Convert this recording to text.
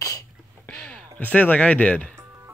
I say it like I did.